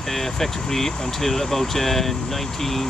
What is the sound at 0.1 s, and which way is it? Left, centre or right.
Speech, centre.